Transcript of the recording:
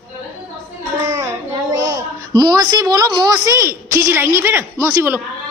मौसी बोलो, मौसी चीजी लाएंगी फिर, मौसी बोलो।